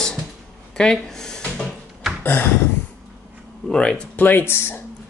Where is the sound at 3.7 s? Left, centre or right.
Centre.